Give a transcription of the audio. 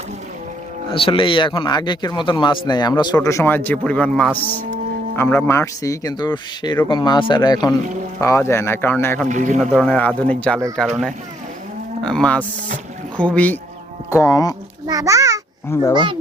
আসলে এখন আগেকার মতন মাছ নেই। আমরা ছোট সময় যে পরিমাণ মাছ আমরা মারছি, কিন্তু সেই রকম মাছ আর এখন পাওয়া যায় না, কারণ এখন বিভিন্ন ধরনের আধুনিক জালের কারণে মাছ খুবই কম। বাবা। বাবা।